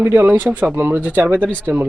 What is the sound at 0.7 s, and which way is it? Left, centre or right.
Speech, right.